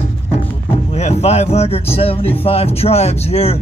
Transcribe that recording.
We have 575 tribes here.